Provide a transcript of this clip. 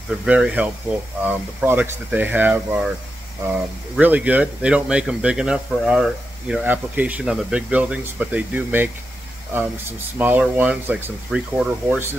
They're very helpful. The products that they have are really good. They don't make them big enough for our application on the big buildings, but they do make some smaller ones, like some 3/4 horses.